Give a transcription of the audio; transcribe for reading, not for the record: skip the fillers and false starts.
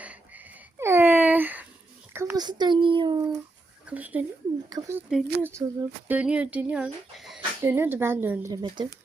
Kafası dönüyor. Kafası dönüyor mu? Kafası dönüyor sanırım. Dönüyor dönüyor. Dönüyordu, ben döndüremedim.